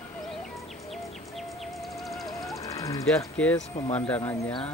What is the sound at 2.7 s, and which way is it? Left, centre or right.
Speech, centre.